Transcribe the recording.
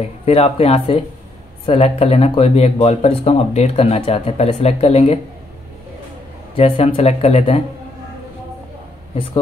फिर आपको यहाँ से सेलेक्ट कर लेना कोई भी एक बॉल पर, इसको हम अपडेट करना चाहते हैं। पहले सेलेक्ट कर लेंगे, जैसे हम सेलेक्ट कर लेते हैं इसको।